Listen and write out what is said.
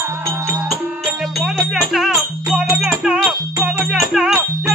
போக வேண்டாம், போக வேண்டாம், போக வேண்டாம்.